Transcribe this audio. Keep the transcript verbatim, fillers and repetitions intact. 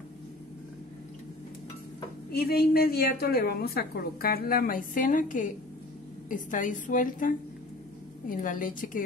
Y de inmediato le vamos a colocar la maicena que está disuelta en la leche que